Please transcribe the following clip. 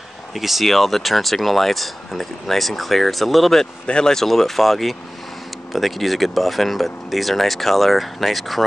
You can see all the turn signal lights and they're nice and clear. It's a little bit, the headlights are a little bit foggy, but they could use a good buffing. But these are nice color, nice chrome.